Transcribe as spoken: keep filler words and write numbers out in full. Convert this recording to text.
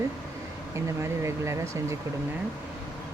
இந்த மாதிரி ரெகுலராக செஞ்சு கொடுங்க.